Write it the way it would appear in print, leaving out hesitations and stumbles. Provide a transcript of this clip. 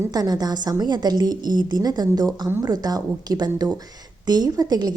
ಮಂಥನದ ಸಮಯದಲ್ಲಿ ಈ ದಿನದಂದು ಅಮೃತ ಉಕ್ಕಿ ಬಂದು ದೇವತೆಗಳಿಗೆ.